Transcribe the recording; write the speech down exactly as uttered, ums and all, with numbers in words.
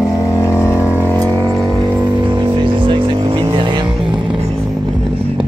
Il faisait ça avec sa copine derrière.